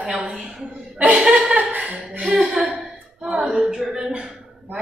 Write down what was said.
Family. Hollywood driven.